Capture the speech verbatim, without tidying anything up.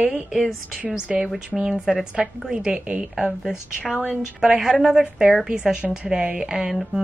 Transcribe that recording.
Today is Tuesday, which means that it's technically day eight of this challenge, but I had another therapy session today and